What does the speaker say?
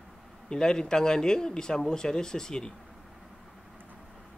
Nilai rintangan dia disambung secara sesiri.